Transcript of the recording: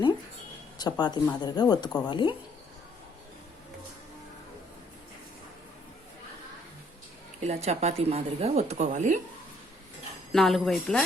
చపాతీ మాదిరిగా ఒత్తుకోవాలి. ఇలా చపాతీ మాదిరిగా ఒత్తుకోవాలి. నాలుగు వైపులా.